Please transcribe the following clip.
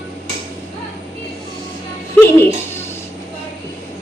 Finish.